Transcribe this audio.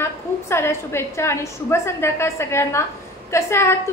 खूप साऱ्या शुभेच्छा आणि शुभ संध्याकाळ सगळ्यांना. कसे आहात?